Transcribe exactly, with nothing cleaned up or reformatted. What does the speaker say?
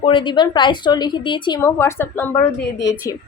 করে দিবেন। প্রাইসটাও লিখে দিয়েছি, ইমো হোয়াটসঅ্যাপ নাম্বারও দিয়ে দিয়েছি।